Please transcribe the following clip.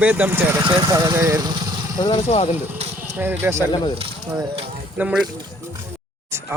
ദം ചായ, പക്ഷേ സാധാ ചായയായിരുന്നു. അത് നല്ല സ്വാദുണ്ട്, നല്ല മധുരം. അതെ, നമ്മൾ.